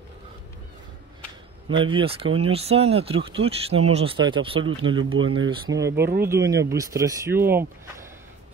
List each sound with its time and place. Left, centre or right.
1.7 s speech: centre